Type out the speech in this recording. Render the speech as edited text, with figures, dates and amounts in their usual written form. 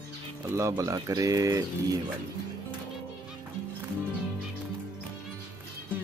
अल्लाह भला करे ये वाली।